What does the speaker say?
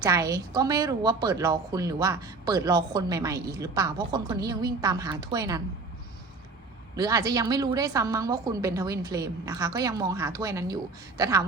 ใจก็ไม่รู้ว่าเปิดรอคุณหรือว่าเปิดรอคนใหม่ๆอีกหรือเปล่า เพราะคนคนนี้ยังวิ่งตามหาถ้วยนั้น หรืออาจจะยังไม่รู้ได้ซ้ำมั้งว่าคุณเป็น twin flame นะคะ ก็ยังมองหาถ้วยนั้นอยู่ แต่ถาม